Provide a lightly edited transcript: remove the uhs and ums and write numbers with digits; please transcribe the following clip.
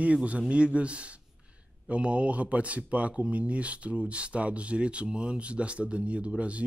Amigos, amigas, é uma honra participar como ministro de Estado dos Direitos Humanos e da Cidadania do Brasil.